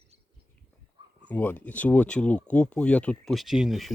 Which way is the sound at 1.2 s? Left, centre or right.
Centre.